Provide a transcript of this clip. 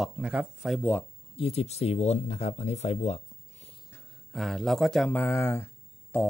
นะครับ ไฟบวก 24 โวลต์นะครับ อันนี้ไฟบวก เราก็จะมา ต่อ